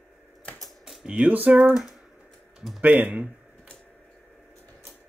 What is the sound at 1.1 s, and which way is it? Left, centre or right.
Speech, right.